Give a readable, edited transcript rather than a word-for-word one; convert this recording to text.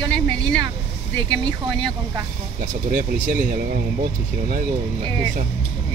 Melina de que mi hijo venía con casco. ¿Las autoridades policiales dialogaron con vos? ¿Te dijeron algo? ¿Una excusa?